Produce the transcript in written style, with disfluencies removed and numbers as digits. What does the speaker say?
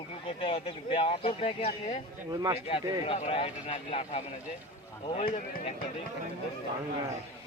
ওই মাছ ছুটে।